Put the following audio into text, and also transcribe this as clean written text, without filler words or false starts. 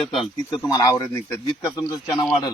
येताल तितकं तुम्हाला आवरेज निघतं, जितकं तुमचं चना वाढेल.